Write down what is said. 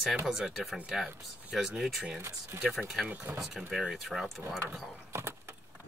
Samples at different depths because nutrients and different chemicals can vary throughout the water column.